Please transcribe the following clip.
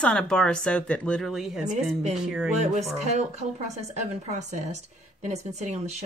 On a bar of soap that literally has been curing. Well, it was cold processed, oven processed. Then it's been sitting on the shelf.